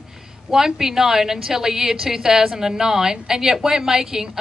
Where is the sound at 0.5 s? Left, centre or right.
Centre.